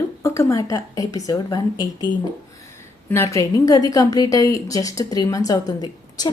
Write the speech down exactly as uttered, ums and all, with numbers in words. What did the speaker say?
ఒక మాట episode one eighteen. నా ట్రైనింగ్ అది కంప్లీట్ అయ్యి just three months అవుతుంది.